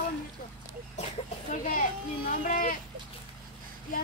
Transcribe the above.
Bonito. Porque mi nombre.